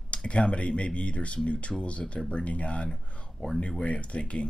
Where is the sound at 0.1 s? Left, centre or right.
Left.